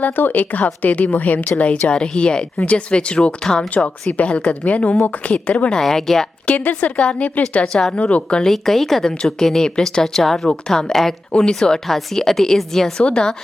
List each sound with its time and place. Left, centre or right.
0.0 s speech: left
1.9 s speech: centre
3.4 s speech: centre
4.3 s speech: left
5.7 s speech: centre
6.5 s speech: left
7.9 s speech: left
8.4 s speech: centre
11.9 s a woman's voice: centre
13.1 s speech: centre